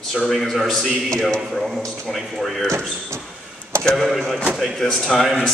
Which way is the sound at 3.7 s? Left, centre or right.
Right.